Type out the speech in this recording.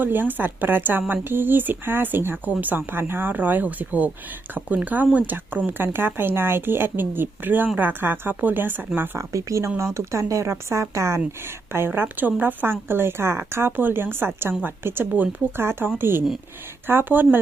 เลี้ยงสัตว์ประจำวันที่ 25 สิงหาคม 2566 ขอบคุณข้อมูลจากกรมการค้าภายในที่แอดมินหยิบเรื่องราคาข้าวโพดเลี้ยงสัตว์มาฝากพี่ๆน้องๆทุกท่านได้รับทราบกัน ไปรับชมรับฟังกันเลยค่ะ ข้าวโพดเลี้ยงสัตว์จังหวัดเพชรบูรณ์ผู้ค้าท้องถิ่น ข้าวโพด